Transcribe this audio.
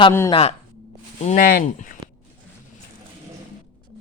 หนักแน่น